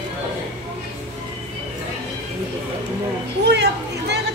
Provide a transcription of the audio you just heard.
Uy,